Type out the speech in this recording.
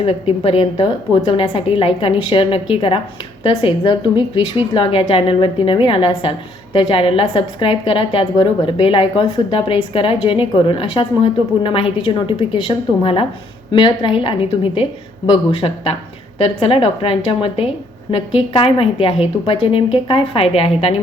व्यक्तींपर्यंत पोहोचवण्यासाठी लाईक आणि शेअर नक्की करा. तसेच जर तुम्ही क्रिशवीज व्लॉग या चॅनलवरती नवीन आला असाल तर चॅनलला सबस्क्राईब करा, त्याचबरोबर बेल आयकॉनसुद्धा प्रेस करा, जेणेकरून अशाच महत्त्वपूर्ण माहितीचे नोटिफिकेशन तुम्हाला मिळत राहील आणि तुम्ही ते बघू शकता. तर चला, डॉक्टरांच्या मते नक्की काय माहिती आहे, तुपाचे नेमके काय फायदे आहेत आणि